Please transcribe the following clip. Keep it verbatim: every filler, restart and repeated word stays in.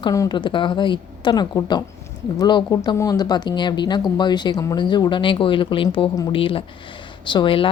பார்க்கணுன்றதுக்காக தான் இத்தனை கூட்டம். இவ்வளோ கூட்டமும் வந்து பார்த்திங்க அப்படின்னா கும்பாபிஷேகம் முடிஞ்சு உடனே கோயிலுக்குள்ளேயும் போக முடியல. ஸோ எல்லா.